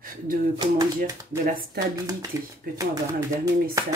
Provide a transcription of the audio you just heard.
De, comment dire, de la stabilité. Peut-on avoir un dernier message?